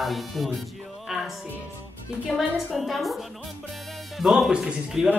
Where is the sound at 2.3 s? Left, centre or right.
Centre.